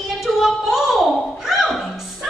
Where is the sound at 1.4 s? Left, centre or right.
Centre.